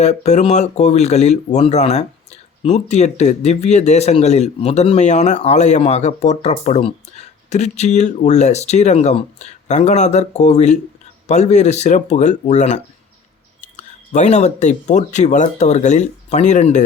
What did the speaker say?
பெருமாள் கோவில்களில் ஒன்றான 108 திவ்ய தேசங்களில் முதன்மையான ஆலயமாக போற்றப்படும் திருச்சியில் உள்ள ஸ்ரீரங்கம் ரங்கநாதர் கோவில் பல்வேறு சிறப்புகள் உள்ளன. வைணவத்தை போற்றி வளர்த்தவர்களில் 12.